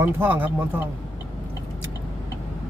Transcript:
อนทองครับหมอนทอง